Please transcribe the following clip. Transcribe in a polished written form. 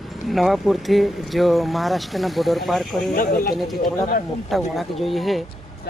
નવાપુરથી જો મહારાષ્ટ્રના બોર્ડર પાર કરી અને તેનેથી થોડાક મોટા વળાંક જોઈએ છે.